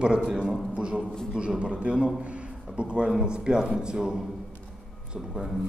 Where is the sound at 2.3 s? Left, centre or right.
Right.